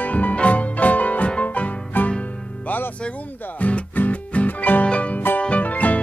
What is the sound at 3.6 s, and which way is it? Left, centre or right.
Music, left.